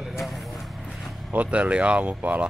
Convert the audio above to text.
Hotelli aamupala.